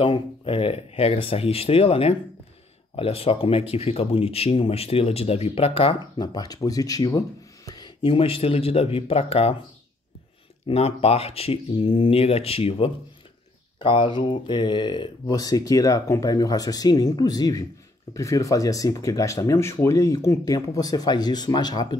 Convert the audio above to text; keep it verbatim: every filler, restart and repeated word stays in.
Então, é, regra Sarri estrela, né? Olha só como é que fica bonitinho uma estrela de Davi para cá, na parte positiva, e uma estrela de Davi para cá, na parte negativa. Caso é, você queira acompanhar meu raciocínio, inclusive, eu prefiro fazer assim porque gasta menos folha e com o tempo você faz isso mais rápido.